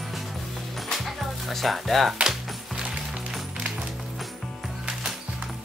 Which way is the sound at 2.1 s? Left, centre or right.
Centre.